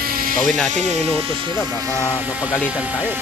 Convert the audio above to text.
Gawin natin yung inuutos nila, baka mapagalitan tayo.